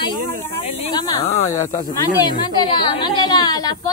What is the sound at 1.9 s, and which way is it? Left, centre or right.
A woman's voice, centre.